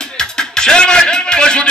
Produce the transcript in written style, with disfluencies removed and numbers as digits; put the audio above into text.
Cel mai